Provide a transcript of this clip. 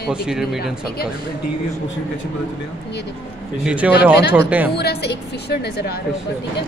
Posterior median sulcus. Anterior posterior कैसे पता चलेगा? ये देखो, नीचे वाले हॉर्न छोटे हैं, पूरा से एक फिशर नजर आ रहा होगा, ठीक है।